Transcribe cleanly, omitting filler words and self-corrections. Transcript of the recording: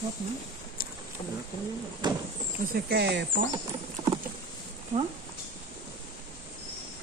Masih kepo. Hah?